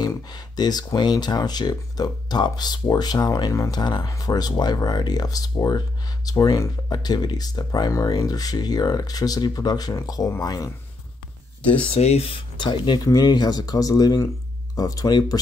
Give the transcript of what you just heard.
This quaint township the top sports town in Montana for its wide variety of sporting activities. The primary industry here are electricity production and coal mining. This safe, tight-knit community has a cost of living of 20%